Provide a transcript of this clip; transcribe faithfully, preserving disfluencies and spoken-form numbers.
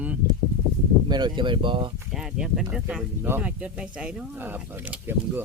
แม่เราเขียนไว้บ่ จ้าเดี๋ยวกันเด้อค่ะ เขียนไว้เนาะ หน่อยจดไปใส่เนาะ ครับเอาเนาะเขียนมึงด้วย